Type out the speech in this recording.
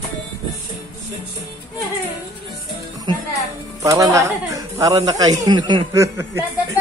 Para nakainom.